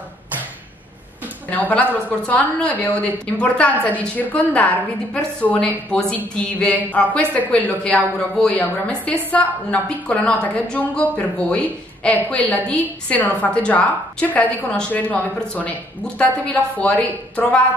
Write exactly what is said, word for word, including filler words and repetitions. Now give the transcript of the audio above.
Ne avevo parlato lo scorso anno e vi avevo detto l'importanza di circondarvi di persone positive. Allora, questo è quello che auguro a voi e auguro a me stessa. Una piccola nota che aggiungo per voi è quella di, se non lo fate già, cercare di conoscere nuove persone. Buttatevi là fuori, trovate